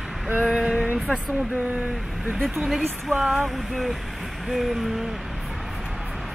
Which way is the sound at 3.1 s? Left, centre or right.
Centre.